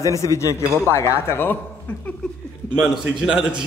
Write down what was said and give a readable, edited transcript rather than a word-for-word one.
Fazendo esse vidinho aqui, eu vou pagar, tá bom? Mano, não sei de nada disso.